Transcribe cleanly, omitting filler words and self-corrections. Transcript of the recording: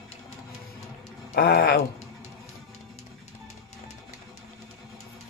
Ow.